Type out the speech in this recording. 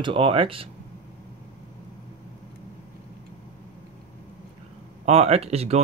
To RX. RX is going